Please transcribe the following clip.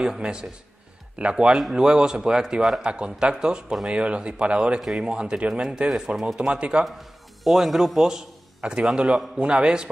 Meses, la cual luego se puede activar a contactos por medio de los disparadores que vimos anteriormente de forma automática o en grupos, activándolo una vez.